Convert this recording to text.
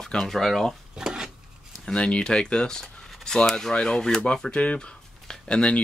Comes right off. And then you take this, slides right over your buffer tube, and then you